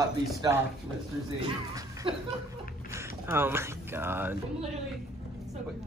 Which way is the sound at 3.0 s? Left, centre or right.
Centre.